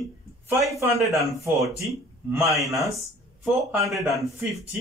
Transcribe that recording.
540 minus 450.